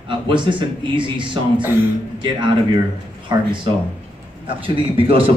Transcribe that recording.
Was this an easy song to get out of your heart and soul? Actually, because of